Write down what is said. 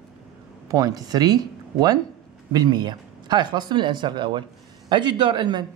0.31%. هاي خلصت من ال answer الأول. اجي الدور المن؟